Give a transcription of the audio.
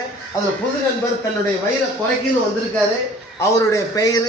அதில் புது நண்பர் தன்னுடைய வயிறை குறைக்குன்னு வந்திருக்காரு. அவருடைய பெயர்.